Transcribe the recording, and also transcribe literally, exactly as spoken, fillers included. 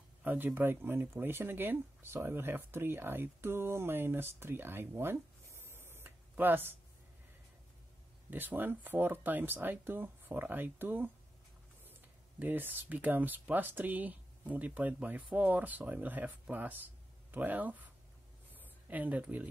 Algebraic manipulation again. So I will have three I two minus three I one plus this one, four times I two, four I two. This becomes plus three multiplied by four, so I will have plus twelve, and that will